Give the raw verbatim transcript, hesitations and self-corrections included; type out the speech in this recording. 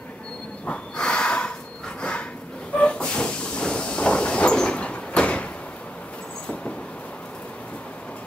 (no speech)